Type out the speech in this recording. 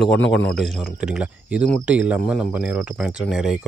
உடனுக்குடன் நோட்டிஃபிகேஷன் வரும், சரிங்களா? இது மட்டும் இல்லாமல் நம்ம நீரோட்ட பயணத்தில் நிறைய.